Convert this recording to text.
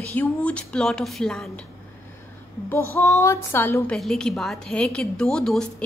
Huge plot of land. बहुत सालों पहले की बात है कि दो दोस्त।